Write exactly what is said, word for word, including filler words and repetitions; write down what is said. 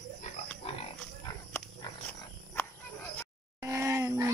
Ayan.